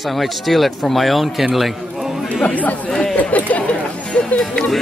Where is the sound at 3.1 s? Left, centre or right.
Left.